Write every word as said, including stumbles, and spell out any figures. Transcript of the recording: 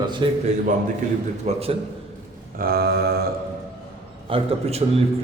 আছে একটা, এই যে বাম দিকে লিফট দেখতে পাচ্ছেন, আর একটা পিছনে লিফট।